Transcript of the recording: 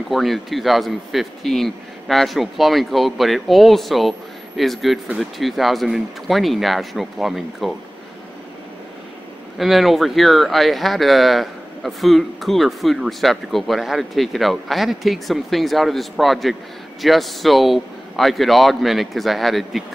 According to the 2015 National Plumbing Code, but it also is good for the 2020 National Plumbing Code. And then over here, I had a cooler food receptacle, but I had to take it out. I had to take some things out of this project just so I could augment it, because I had to